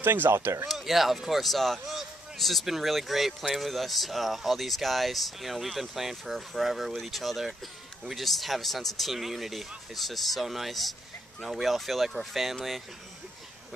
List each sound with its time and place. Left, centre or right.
0.0 s speech: right
0.7 s speech: centre